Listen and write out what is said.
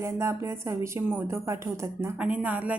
पहिल्यांदा आपल्याला चवीचे मोदक आठवतात ना? आणि नारळाची.